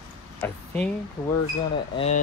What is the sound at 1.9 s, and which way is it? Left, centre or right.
Speech, centre.